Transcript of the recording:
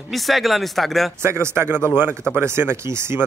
Me segue lá no Instagram, segue o Instagram da Luana que tá aparecendo aqui em cima.